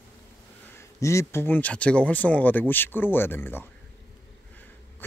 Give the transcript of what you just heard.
이 부분 자체가 활성화가 되고 시끄러워야 됩니다.